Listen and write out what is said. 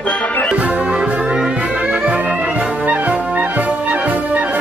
(no speech)